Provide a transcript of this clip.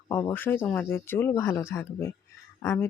অবশ্যই তোমাদের চুল ভালো থাকবে। আমি।